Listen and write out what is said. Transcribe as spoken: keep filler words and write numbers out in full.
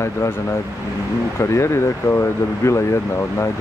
Najdraža naj... u karijeri, rekao je da bi bila jedna od najdražih.